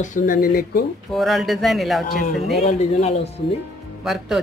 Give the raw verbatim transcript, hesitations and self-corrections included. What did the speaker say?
వస్తుందండి neck. Overall design ఇలా వచ్చేసింది. ఓవరాల్ డిజైన్ అలా వస్తుంది. వర్క్ తో.